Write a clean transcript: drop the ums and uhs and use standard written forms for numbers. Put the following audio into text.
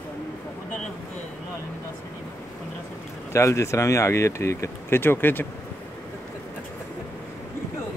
ادھر لا لینے 10 سینٹی، 15 سینٹی۔ چل، جس طرح وی آ گئی اے، ٹھیک اے۔ کھچو، کھچ۔